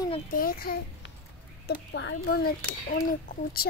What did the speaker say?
না, দেখাতে পারবো নাকি, অনেক উঁচা।